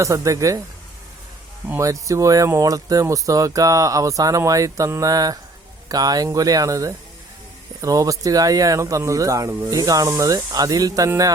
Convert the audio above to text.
ശ്രദ്ധക്ക് മരിച്ചുപോയ മോളത്ത് മുസ്തഫക്ക അവസാനമായി തന്ന കായംകൊലയാണിത്. റോബസ്റ്റ് കായാണ് തന്നത് ഈ കാണുന്നത്. അതിൽ തന്നെ.